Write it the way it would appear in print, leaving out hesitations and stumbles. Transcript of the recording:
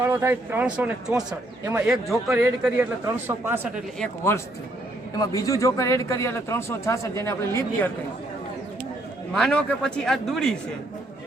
થાય 364. એમાં એક જોકર એડ કરીએ એટલે 365, એટલે એક વર્ષ થયું. એમાં બીજું જોકર એડ કરીએ એટલે 366, જેને આપણે લીપ યર કહીએ. માનો કે પછી આ દૂડી છે.